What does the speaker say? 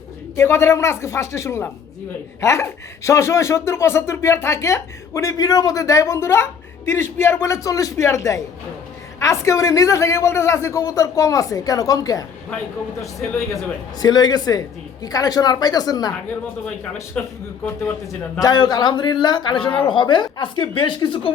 এ কথাটা আমরা আজকে ফার্স্টে শুনলাম। জি ভাই। হ্যাঁ, সবসময় 70-75 পেয়ার থাকে, উনি ভিডিওর মধ্যে দেয় বন্ধুরা 30 পেয়ার বলে 40 পেয়ার দেয়। আজকে উনি নিজে থেকে বলতেছে আজকে কবুতর কম আছে। কেন কম কে? ভাই কবুতর সেল হয়ে গেছে ভাই। সেল হয়ে গেছে? জি। কি কালেকশন আর পাইতেছেন না? আগের মতো ভাই কালেকশন করতে পারতেছি না। যাই হোক, আলহামদুলিল্লাহ কালেকশন আর হবে। আজকে বেশ কিছু।